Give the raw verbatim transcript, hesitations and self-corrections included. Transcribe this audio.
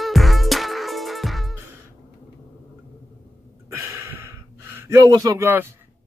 Yo, what's up, guys?